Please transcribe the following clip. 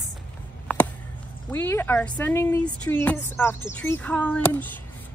We are sending these trees off to Tree College.